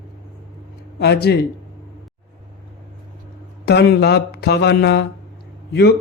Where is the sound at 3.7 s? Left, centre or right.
Left.